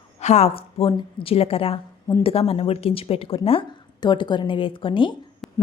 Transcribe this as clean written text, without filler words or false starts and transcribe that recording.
Half spoon జీలకర్ర, ముందుగా మనం ఉడికించి పెట్టుకున్న తోటకూరని వేసుకొని.